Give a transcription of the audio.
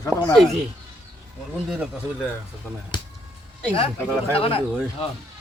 এই যে। বন্ধু। এই যে। খাই বন্ধু। হ্যাঁ।